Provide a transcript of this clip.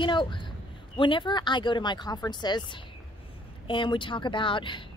You know, whenever I go to my conferences and we talk about